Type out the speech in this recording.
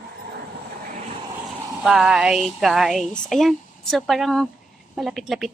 Bye, guys. Ayan. So, parang malapit-lapit.